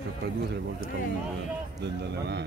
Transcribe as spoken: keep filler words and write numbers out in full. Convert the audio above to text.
Fare due o tre volte il pallone dalle mani.